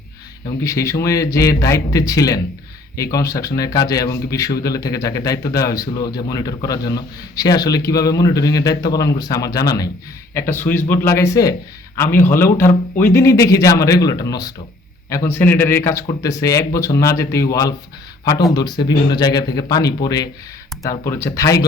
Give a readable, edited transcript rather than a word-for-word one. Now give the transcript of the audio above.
এমনকি সেই সময়ে যে দায়িত্বে ছিলেন এই কনস্ট্রাকশনের কাজে এবং কি বিশ্ববিদ্যালয় থেকে যাকে দায়িত্ব দেওয়া হয়েছিল যে মনিটর করার জন্য, সে আসলে কিভাবে মনিটরিংয়ের দায়িত্ব পালন করছে আমার জানা নাই। একটা সুইচ বোর্ড লাগাইছে, আমি হলে ওঠার ওই দিনই দেখি যে আমার রেগুলেটর নষ্ট। এখন স্যানিটারি কাজ করতেছে, এক বছর না যেতেই ওয়াল ফাটল ধরছে, বিভিন্ন জায়গা থেকে পানি পড়ে, তারপর হচ্ছে থাই।